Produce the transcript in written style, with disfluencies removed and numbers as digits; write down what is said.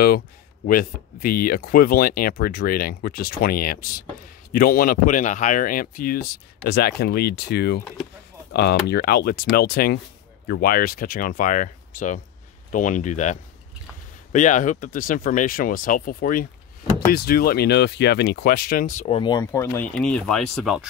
With the equivalent amperage rating, which is 20 amps. You don't want to put in a higher amp fuse, as that can lead to your outlets melting, your wires catching on fire. So don't want to do that. But yeah, I hope that this information was helpful for you. Please do let me know if you have any questions, or more importantly, any advice about